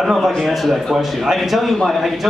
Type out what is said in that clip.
I don't know if I can answer that question. I can tell you.